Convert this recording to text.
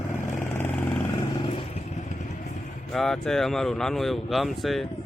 આ છે અમારું નાનું એવું ગામ છે.